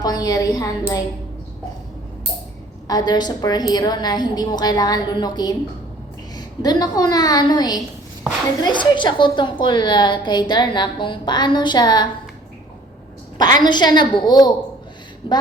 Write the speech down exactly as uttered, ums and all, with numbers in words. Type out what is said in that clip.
Kapangyarihan like other superhero na hindi mo kailangan lunukin. Doon ako na ano eh, nag-research ako tungkol uh, kay Darna kung paano siya paano siya nabuo.